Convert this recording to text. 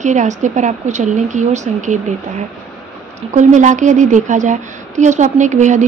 के रास्ते पर आपको चलने की ओर संकेत देता है। कुल मिला के यदि देखा जाए तो यह स्वप्न एक बेहद ही।